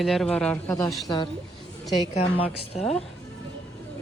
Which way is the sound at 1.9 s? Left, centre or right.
Centre.